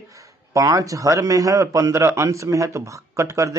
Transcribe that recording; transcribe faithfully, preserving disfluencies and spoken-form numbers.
पांच हर में है और पंद्रह अंश में है, तो कट कर।